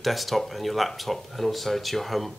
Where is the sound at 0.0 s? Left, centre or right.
Centre.